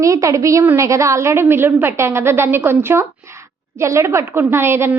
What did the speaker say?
తడి బియ్యం ఉన్నాయి కదా, ఆల్రెడీ మిల్లుని పెట్టాం కదా, దాన్ని కొంచెం జల్లెడ పట్టుకుంటున్నాను. ఏదన్నా.